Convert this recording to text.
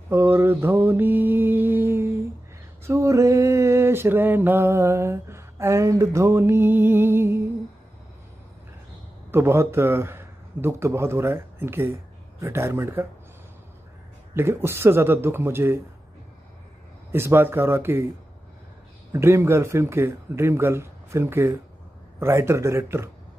और धोनी, सुरेश रैना एंड धोनी। तो बहुत दुख तो बहुत हो रहा है इनके रिटायरमेंट का, लेकिन उससे ज़्यादा दुख मुझे इस बात का हो रहा कि dream girl film के राइटर डायरेक्टर।